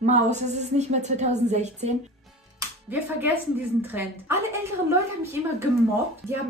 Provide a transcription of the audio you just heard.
Maus, es ist nicht mehr 2016. Wir vergessen diesen Trend. Alle älteren Leute haben mich immer gemobbt. Die haben